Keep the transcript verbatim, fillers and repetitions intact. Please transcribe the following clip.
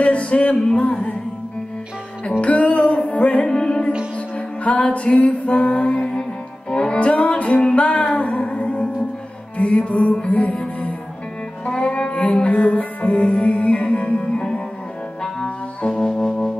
This in mind, a girlfriend is hard to find. Don't you mind people grinning in your face?